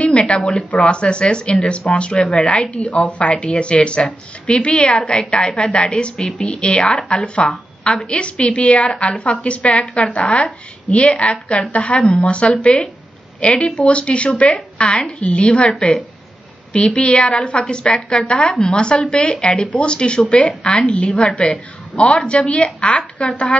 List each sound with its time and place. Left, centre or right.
0.0 s a sound: left
0.8 s a woman's voice: left
16.7 s a woman's voice: left
17.1 s speech: centre
17.4 s a woman's voice: left